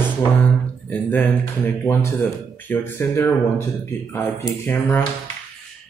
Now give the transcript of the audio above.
One, and then connect one to the PIO extender, one to the IP camera.